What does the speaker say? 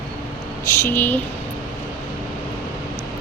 She.